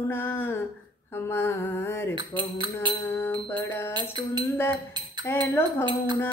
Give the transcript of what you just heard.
हमार पहुना बड़ा सुंदर है लो भौना।